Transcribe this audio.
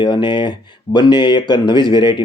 અને બંને એક નવી જ વેરાયટી.